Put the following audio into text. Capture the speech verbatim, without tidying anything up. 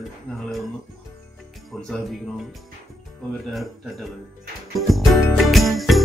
ഞങ്ങളെ ഒന്ന് പ്രോത്സാഹിപ്പിക്കണമെന്ന്. Okay, tata, bye.